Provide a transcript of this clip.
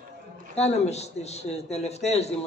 Κάναμε στις τελευταίες.